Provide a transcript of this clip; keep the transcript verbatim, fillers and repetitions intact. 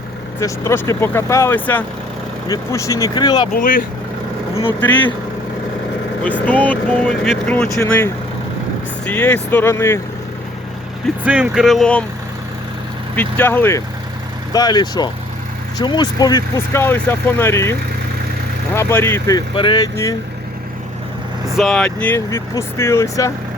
Це ж трошки покаталися. Відпущені крила були внутрі. Ось тут був відкручений, з цієї сторони, під цим крилом підтягли. Далі що? Чомусь повідпускалися фонарі, габарити передні, задні відпустилися.